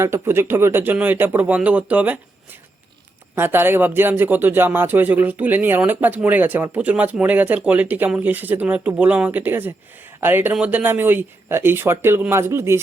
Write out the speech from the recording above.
একটা প্রজেক্ট হবে, ওটার জন্য এটা পুরো বন্ধ করতে হবে। আর তার আগে ভাবছিলাম যে কত যা মাছ হয়েছে ওগুলো তুলে নিই। আর অনেক মাছ মরে গেছে, আমার প্রচুর মাছ মরে গেছে। আর কোয়ালিটি কেমন কি এসেছে তোমরা একটু বলো আমাকে, ঠিক আছে? আর এটার মধ্যে না আমি এই শর্ট টেল মাছগুলো দিয়েছি।